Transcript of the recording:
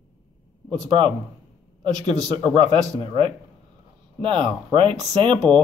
What's the problem? That should give us a rough estimate, right? No, right? Sample.